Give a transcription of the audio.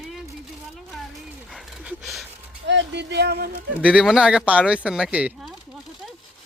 দিদি মনে হয় আগে পার হয়েছেন নাকি?